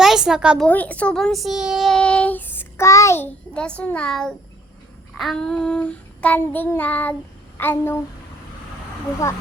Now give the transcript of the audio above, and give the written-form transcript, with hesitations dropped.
Guys, nakabuhi subong si Sky. Dason ang kanding nag ano guha.